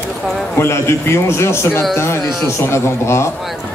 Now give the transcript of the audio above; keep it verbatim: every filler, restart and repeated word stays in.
Voilà, depuis onze heures ce matin, elle est sur son avant-bras.